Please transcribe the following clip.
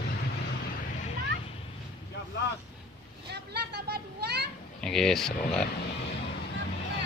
13 tambah 2. Ini guys, rolat.